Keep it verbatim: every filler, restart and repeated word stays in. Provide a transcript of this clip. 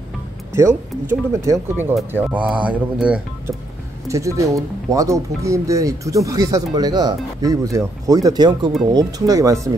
대형? 이 정도면 대형급인 것 같아요. 와, 여러분들 저 제주도에 와도 보기 힘든 이 두점박이 사슴벌레가 여기 보세요. 거의 다 대형급으로 엄청나게 많습니다.